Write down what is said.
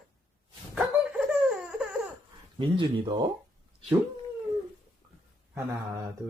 까꿍. 민준이도 슝. 하나, 둘.